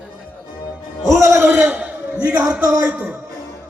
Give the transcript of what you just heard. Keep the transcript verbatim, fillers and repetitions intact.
ಹೌದಲ್ಲ ಗೌಡ್ರೆ, ಈಗ ಅರ್ಥವಾಯಿತು.